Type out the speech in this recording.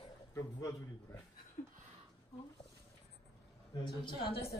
그럼 누가 조립을 해? 야, 이거 저기 앉아있어요.